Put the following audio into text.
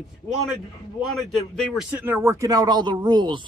Wanted to, they were sitting there working out all the rules.